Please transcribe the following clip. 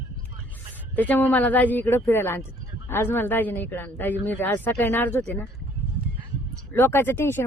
त्याच्यामुळे मला दाजी इकडं फिरायला आणतात. आज मला दाजीने इकडं आणलं. दाजी, मी आज सकाळी नाराज होते ना, लोकांचं टेन्शन.